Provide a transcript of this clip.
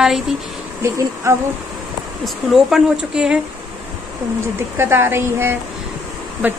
रही थी, लेकिन अब स्कूल ओपन हो चुके हैं तो मुझे दिक्कत आ रही है।